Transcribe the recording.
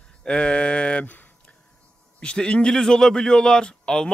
İşte İngiliz olabiliyorlar, Alman.